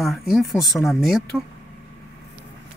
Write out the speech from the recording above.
Em funcionamento.